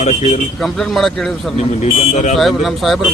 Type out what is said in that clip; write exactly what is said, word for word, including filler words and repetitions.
ಮಾಡಕ್ಕೆ ಹೇಳಿದ್ರಲ್ಲ? ಕಂಪ್ಲೇಂಟ್ ಮಾಡಕ್ಕೆ ಹೇಳಿದ್ರು ಸರ್. ನಿಮ್ಮ ಡಿವಿಷನ್ದವ್ರು ಯಾರು? ಸಾಹೇಬ್ರು, ನಮ್ಮ ಸಾಹೇಬ್ರು.